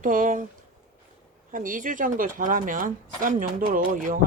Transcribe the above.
보통 한 2주 정도 자라면 쌈 용도로 이용할.